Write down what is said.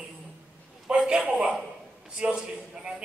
you. But it came over, seriously, and I